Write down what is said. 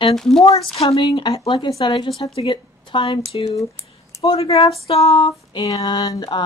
And more is coming. Like I said, I just have to get time to photograph stuff and